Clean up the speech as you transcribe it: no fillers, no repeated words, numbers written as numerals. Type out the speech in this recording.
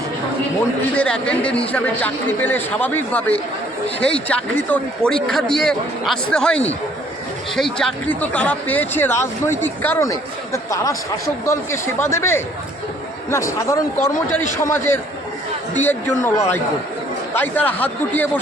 মন্ত্রীদের অ্যাটেন্ডেন্ট হিসাবে চাকরি পেলে স্বাভাবিকভাবে সেই চাকরি তো পরীক্ষা দিয়ে আসতে হয়নি, সেই চাকরি তো তারা পেয়েছে রাজনৈতিক কারণে। তা তারা শাসক দলকে সেবা দেবে না সাধারণ কর্মচারী সমাজের দিয়ের জন্য লড়াই করবে? তাই তারা হাত গুটিয়ে বসে।